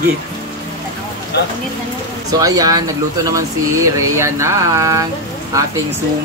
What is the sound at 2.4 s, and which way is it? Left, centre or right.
Speech, centre.